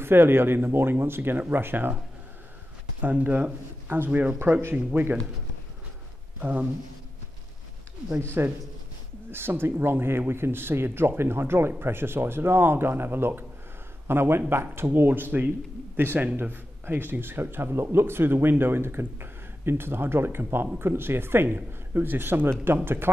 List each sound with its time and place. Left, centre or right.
0.0 s speech: right
3.0 s speech: right
6.4 s speech: right
8.2 s speech: right